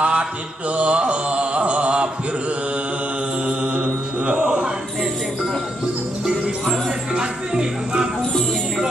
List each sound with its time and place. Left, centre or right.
0.0 s mantra: right
3.4 s mantra: right
7.2 s music: right